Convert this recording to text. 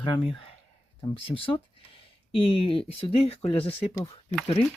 Грамів там 700. І сюди Коля засипав 1,5.